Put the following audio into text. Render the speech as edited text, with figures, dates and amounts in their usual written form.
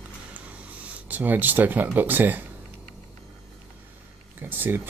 So I just open up the box here. You can see the